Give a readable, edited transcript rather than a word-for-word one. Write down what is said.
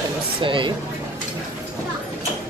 Let me see.